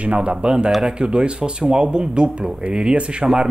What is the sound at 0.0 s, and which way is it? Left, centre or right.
Speech, right.